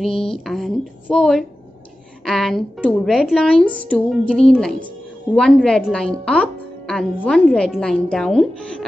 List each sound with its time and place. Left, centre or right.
0.0 s speech: centre